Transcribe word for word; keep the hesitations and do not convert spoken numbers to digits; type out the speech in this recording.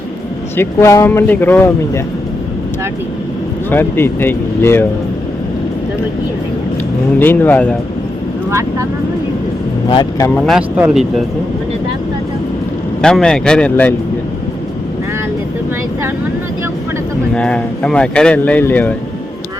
શીખવા આવવા માંડી કે રોવા માંડ્યા? શરદી થઈ ગઈ લ્યો. તમે કી હાલ્યા? હું નીંદવા જાઉં. વાટકામાં શું લીધું? વાટકામાં નાસ્તો લીધો છે. મને તો આપતા જાઓ. તમે ઘરે લઈ લીધો. ના લે, તમારે જાન મન ન દેવું પડે તમારે. ના, તમારે ઘરે લઈ લેવાય.